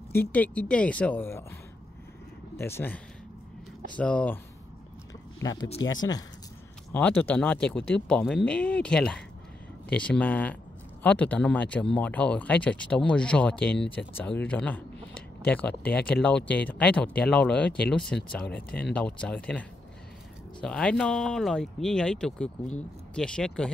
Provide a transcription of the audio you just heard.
Ib dej ib dej xwb os. Ntawd xwb na. So lam piav piav xwb na. Ob tug tom no ces kuv twb pom me me thiab lawm, tiam sis mas ob tug tom no mas tseem mos dhau, qaib tseem tsis tau muaj zog ces nws tseem txawv zog na. Ces kom tiav kiag lau ces qaib thaum tiav lau lawm ces lub xeem txawv lawm, ntaus txawv thiab na. So aib no los yeej yog ib tug kws kuv cia siab kawg.